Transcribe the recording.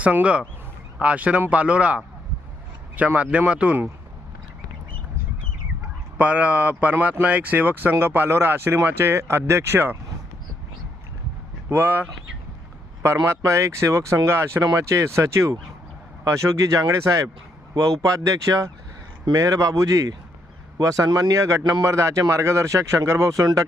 संघ आश्रम पालोराच्या माध्यमातून परमात्मा एक सेवक संघ पालोरा आश्रमाचे अध्यक्ष व परमात्मा एक सेवक संघ आश्रमाचे सचिव अशोकजी जांगडे साहेब व उपाध्यक्ष मेहर बाबूजी व सन्माननीय गट नंबर 10चे मार्गदर्शक शंकरभाऊ सोनटक्के.